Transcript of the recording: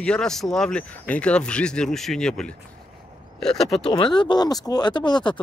Ярославле. Они никогда в жизни Русью не были. Это потом, это была Москва, это была